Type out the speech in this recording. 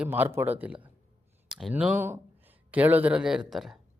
ಮಾರ್ಪಡೋದಿಲ್ಲ, ಇನ್ನೂ ಕೇಳೋದ್ರಲ್ಲೇ ಇರ್ತಾರೆ.